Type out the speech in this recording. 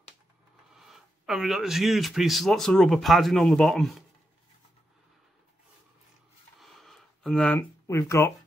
And we've got this huge piece, lots of rubber padding on the bottom. And then we've got